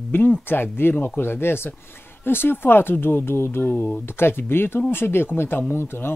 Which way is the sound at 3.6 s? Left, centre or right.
Left.